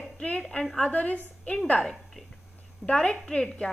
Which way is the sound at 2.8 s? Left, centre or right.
Centre.